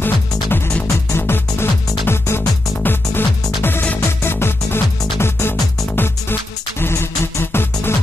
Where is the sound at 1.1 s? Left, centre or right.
Left.